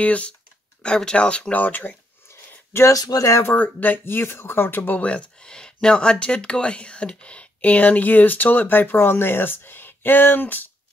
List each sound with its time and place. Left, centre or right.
0.0 s speech: left
2.2 s a sound: left
2.9 s speech: left
3.3 s speech: left
3.5 s speech: left
5.0 s speech: left